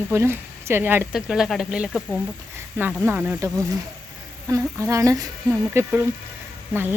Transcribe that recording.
പോലും ചെറിയ അടുത്തൊക്കെയുള്ള കടകളിലൊക്കെ പോകുമ്പോൾ നടന്നാണ് കേട്ടോ പോകുന്നത്. കാരണം അതാണ് നമുക്കെപ്പോഴും നല്ല.